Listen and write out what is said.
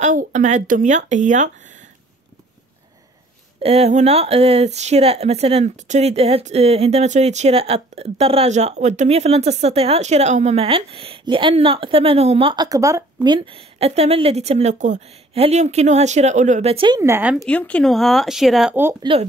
أو مع الدمية هي هنا شراء مثلا تريد، عندما تريد شراء الدراجة والدمية فلن تستطيع شراءهما معا لأن ثمنهما أكبر من الثمن الذي تملكه. هل يمكنها شراء لعبتين؟ نعم، يمكنها شراء لعبتين.